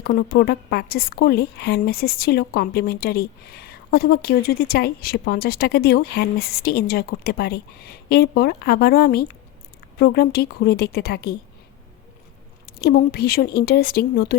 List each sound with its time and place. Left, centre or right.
0.0 s a woman's voice: left
12.6 s a woman's voice: left